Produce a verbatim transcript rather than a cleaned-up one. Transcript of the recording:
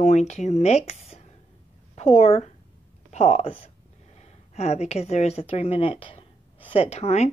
Going to mix, pour, pause, uh, because there is a three minute set time.